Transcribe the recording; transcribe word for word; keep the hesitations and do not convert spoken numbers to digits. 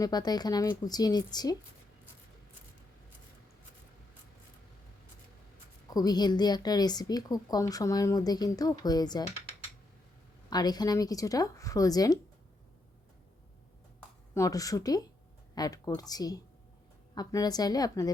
পাতা এখানে আমি কুচিয়ে নিচ্ছি। খুবই হেলদি একটা রেসিপি, খুব কম সময়ের মধ্যে কিন্তু হয়ে যায়। আর এখানে আমি কিছুটা ফ্রোজেন মটরশুঁটি অ্যাড করছি। আপনারা চাইলে আপনাদের।